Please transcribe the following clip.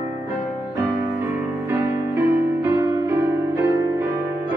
(no speech)